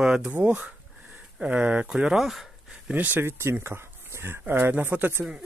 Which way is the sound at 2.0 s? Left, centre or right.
Centre.